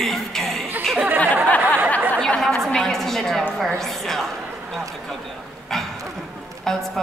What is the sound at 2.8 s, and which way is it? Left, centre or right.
A man's voice, centre.